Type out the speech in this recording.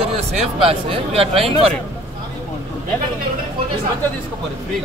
Safe passage, we are trying for it. మీరు మంచిగా తీసుకోపోరు ఫ్రీగా.